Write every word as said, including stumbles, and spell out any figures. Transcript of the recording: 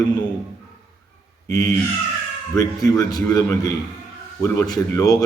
ഈ വ്യക്തിയുടെ ജീവിതമെങ്കിൽ ഒരുപക്ഷെ ലോക.